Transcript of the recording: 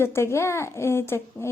ಜೊತೆಗೆ.